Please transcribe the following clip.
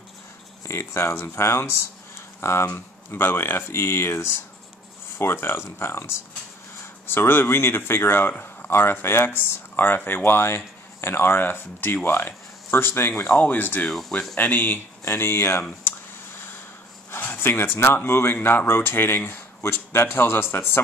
8,000 pounds. And by the way, FE is 4,000 pounds. So really we need to figure out RFAX, RFAY, and RFDY. First thing we always do with any thing that's not moving, not rotating, which that tells us that